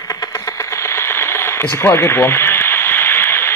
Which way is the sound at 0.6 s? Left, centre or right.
Left.